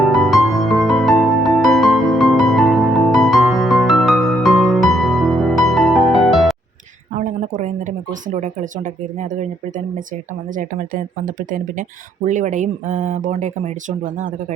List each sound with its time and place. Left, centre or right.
0.0 s music: centre
7.2 s a sound: right
9.3 s speech: right